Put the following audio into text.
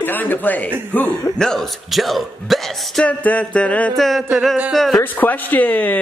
Time to play Who Knows Joe Best? Da, da, da, da, da, da, da. First question.